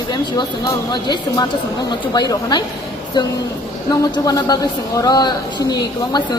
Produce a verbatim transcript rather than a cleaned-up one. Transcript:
M C o chwng norokno je chwng mansa chwng nokno chubai rohornai. Chwng nokno chubana bagwi chwng oro chini kwbangma chwng.